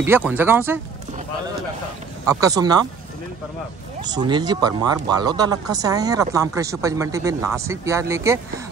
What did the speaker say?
भैया कौन सा गांव से? आपका शुभ नाम? सुनील परमार। सुनील जी परमार बालोदा लखा से आए हैं रतलाम कृषि उपज मंडी में नासिक प्याज लेके।